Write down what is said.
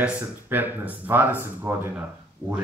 10, 15, 20 godina.